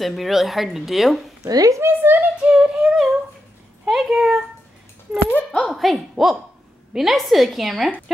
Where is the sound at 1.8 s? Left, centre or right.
Right.